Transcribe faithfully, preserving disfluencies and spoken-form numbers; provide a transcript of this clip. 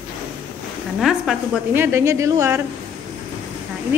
Karena sepatu bot ini adanya di luar. Nah, ini.